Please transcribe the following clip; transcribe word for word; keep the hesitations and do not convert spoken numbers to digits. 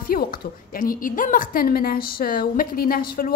في وقته، يعني إذا ما اغتنمناش وما كليناهش في الوقت.